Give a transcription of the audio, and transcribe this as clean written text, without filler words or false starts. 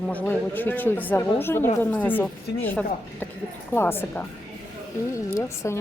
Можливо, чуть-чуть завужені донизу, щоб такі класика. І є в синьому.